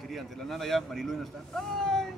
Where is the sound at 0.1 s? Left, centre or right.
Centre.